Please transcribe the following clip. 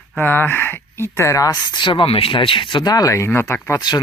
I teraz trzeba myśleć, co dalej. No tak patrzę.